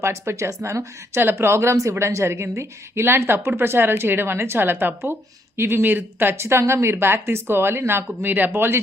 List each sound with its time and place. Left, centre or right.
0.0 s a woman's voice: right
1.2 s a woman's voice: right